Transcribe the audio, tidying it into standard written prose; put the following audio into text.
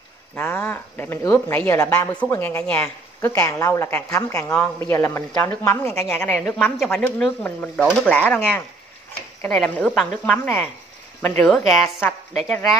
Đó, để mình ướp nãy giờ là 30 phút rồi nha cả nhà. Cứ càng lâu là càng thấm càng ngon. Bây giờ là mình cho nước mắm nha cả nhà. Cái này là nước mắm chứ không phải nước mình đổ nước lã đâu nha. Cái này là mình ướp bằng nước mắm nè. Mình rửa gà sạch để cho ráo.